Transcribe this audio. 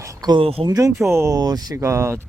그 홍준표 씨가.